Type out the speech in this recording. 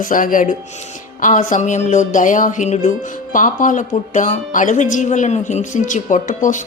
సాగాడు. ఆ సమయంలో దయాహీనుడు, పాపాల పుట్ట, అడవి జీవులను హింసించి పొట్టపోసు.